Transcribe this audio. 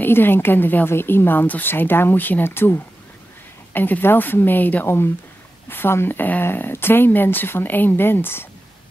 Iedereen kende wel weer iemand of zei: daar moet je naartoe. En ik heb wel vermeden om van twee mensen van één band.